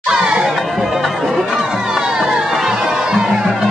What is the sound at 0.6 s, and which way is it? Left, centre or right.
Music, centre.